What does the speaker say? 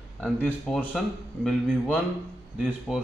And this portion will be 1, this portion.